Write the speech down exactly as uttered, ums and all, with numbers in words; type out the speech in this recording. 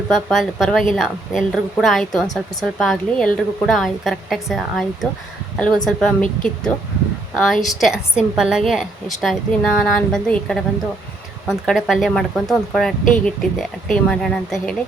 ಸ್ವಲ್ಪ ಪಲ್ ಪರವಾಗಿಲ್ಲ, ಎಲ್ರಿಗೂ ಕೂಡ ಆಯಿತು. ಒಂದು ಸ್ವಲ್ಪ ಸ್ವಲ್ಪ ಆಗಲಿ, ಎಲ್ರಿಗೂ ಕೂಡ ಆಯ್ತು, ಕರೆಕ್ಟಾಗಿ ಸಹ ಆಯಿತು. ಅಲ್ಲಿ ಒಂದು ಸ್ವಲ್ಪ ಮಿಕ್ಕಿತ್ತು. ಇಷ್ಟೇ ಸಿಂಪಲ್ಲಾಗೆ ಇಷ್ಟ ಆಯಿತು. ಇನ್ನು ನಾನು ಬಂದು ಈ ಕಡೆ ಬಂದು ಒಂದು ಕಡೆ ಪಲ್ಯ ಮಾಡ್ಕೊತ ಒಂದು ಕಡೆ ಟೀಗಿಟ್ಟಿದ್ದೆ, ಟೀ ಮಾಡೋಣ ಅಂತ ಹೇಳಿ.